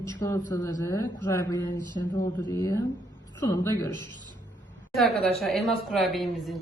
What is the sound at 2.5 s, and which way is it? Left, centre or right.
A woman's voice, centre.